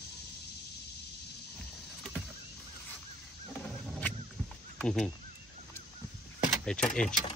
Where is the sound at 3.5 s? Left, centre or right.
Centre.